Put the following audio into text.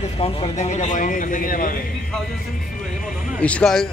Discount कर देंगे जब आएंगे। इसका।